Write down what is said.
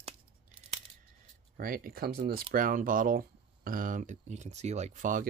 Right, it comes in this brown bottle. You can see like fog.